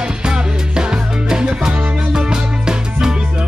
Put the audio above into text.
Party time, then you find out where your pockets gonna soon be.